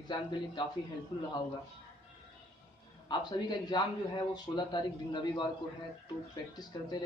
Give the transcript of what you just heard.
Exam के लिए काफ़ी हेल्पफुल रहा होगा। आप सभी का एग्ज़ाम जो है वो 16 तारीख दिन रविवार को है, तो प्रैक्टिस करते।